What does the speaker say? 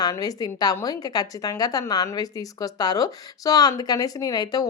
Non veg తింటాము. ఇంకా ఖచ్చితంగా తను నాన్ వెజ్ తీసుకొస్తారు. సో, అందుకనేసి నేనైతే.